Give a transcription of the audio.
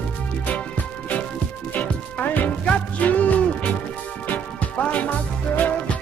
I ain't got you by myself.